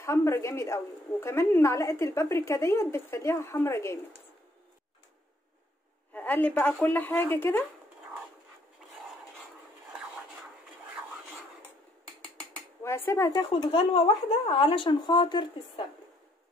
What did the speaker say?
حمرا جامد قوي، وكمان معلقه البابريكا ديت بتخليها حمرا جامد. هقلب بقى كل حاجة كده، وهسيبها تاخد غلوه واحدة علشان خاطر تتسبك.